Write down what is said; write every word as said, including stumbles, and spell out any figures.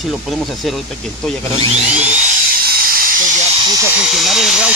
Si lo podemos hacer ahorita que estoy agarrando. Entonces ya puse a funcionar el router.